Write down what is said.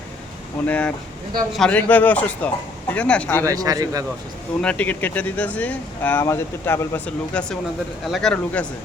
ওনার শারীরিকভাবে অসুস্থ, ঠিক আছে না? জি ভাই, শারীরিকভাবে অসুস্থ। তো ওনার টিকিট কেটে দিতেছি। আমাদের তো ট্রাভেল বাসের লোক আছে, ওনাদের এলাকার লোক আছে।